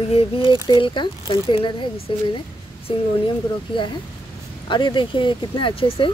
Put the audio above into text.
ये भी एक तेल का कंटेनर है जिसे मैंने सिंगोनियम ग्रो किया है और ये देखिए ये कितने अच्छे से